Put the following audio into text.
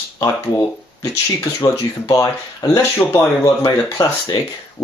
I bought the cheapest rod you can buy, unless you're buying a rod made of plastic.